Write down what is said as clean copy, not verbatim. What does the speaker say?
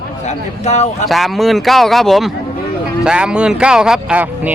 39ครับ 39,000ครับผม39,000ครับอ้าวนี่